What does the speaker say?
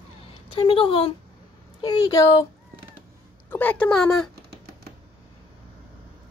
Time to go home. Here you go. Go back to Mama.